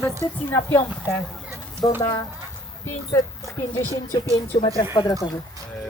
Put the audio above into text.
Inwestycji na piątkę, bo na 555 metrach kwadratowych.